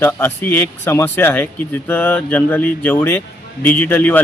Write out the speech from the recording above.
तर अशी एक समस्या आहे की तिथं जनरली जेवढे डिजिटलीवाले.